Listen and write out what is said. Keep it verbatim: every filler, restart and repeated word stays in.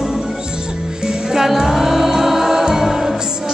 Κι αλλάξα.